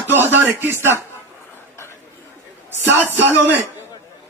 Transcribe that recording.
2021 तक 7 सालों में।